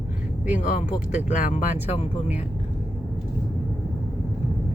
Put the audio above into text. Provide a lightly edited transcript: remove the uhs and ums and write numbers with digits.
วิ่งอ้อมพวกตึกรามบ้านช่องพวกเนี้ย